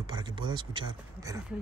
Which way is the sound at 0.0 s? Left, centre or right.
Centre.